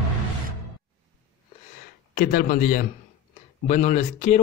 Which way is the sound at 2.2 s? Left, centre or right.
Left.